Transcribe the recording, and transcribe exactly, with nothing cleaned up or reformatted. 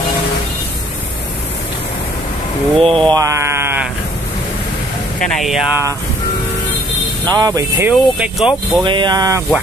Wow, cái này uh, nó bị thiếu cái cốt của cái uh, quạt.